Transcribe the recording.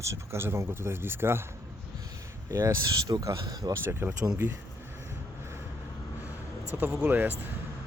Pokażę Wam go tutaj z bliska. Jest sztuka. Zobaczcie, jakie leczungi. Co to w ogóle jest?